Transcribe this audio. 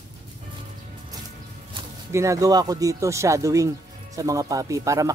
Ginagawa ko dito shadowing sa mga puppy para.